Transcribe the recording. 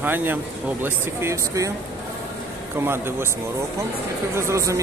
Змагання області Київської, команди 8 року, як ви вже зрозуміли.